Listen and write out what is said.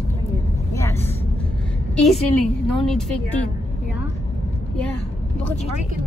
Yes. Easily. No need fake teeth. Yeah? Yeah. Look at your teeth.